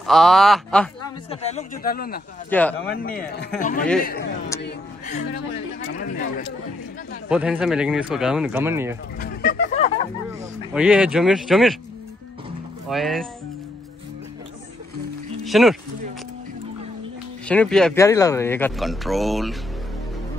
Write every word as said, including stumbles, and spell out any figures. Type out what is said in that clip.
आ आ इसका डायलॉग जो डालो ना। क्या घमंड नहीं है ये? बहुत हैंडसम है लेकिन इसको घमंड घमंड नहीं है। और ये है जमीर, जमीर ओएस शनूर, शनूर प्या, प्यारी लग रही है। कंट्रोल।